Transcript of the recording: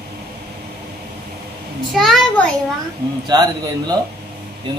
చారు పోయవా? చారు ఇదిగో ఇందులో.